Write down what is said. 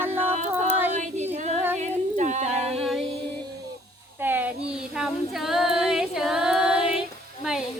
รอคอยที่เธอเห็นใจ แต่ที่ทำเฉยเฉยไม่